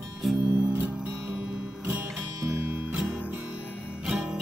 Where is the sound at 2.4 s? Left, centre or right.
Right.